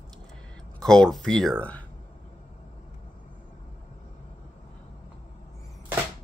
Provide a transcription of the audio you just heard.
Cold Feeder.